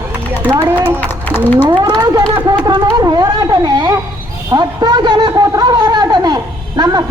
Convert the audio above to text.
ನೋಡಿ, 100 ಜನ ಕೂತ್ರು ಹೋರಾಟನೇ, 10 ಜನ ಕೂತ್ರು ಹೋರಾಟನೇ. ನಮ್ಮ.